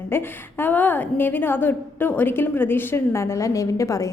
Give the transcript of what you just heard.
അപ്പോൾ നെവിൻ അതൊട്ടും ഒരിക്കലും പ്രതീക്ഷിച്ചിട്ടുണ്ടായിരുന്നില്ല നെവിന്റെ പറയുന്നത്.